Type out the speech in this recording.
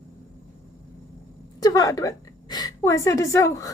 ကျမအတွက်ဝမ်းဆက်တစုံ။